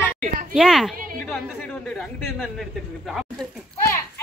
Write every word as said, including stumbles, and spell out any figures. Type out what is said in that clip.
ஏன்? இங்கிட்டு அந்த சைடு வந்து அங்கிட்டு என்ன எடுத்துட்டு இருக்கு?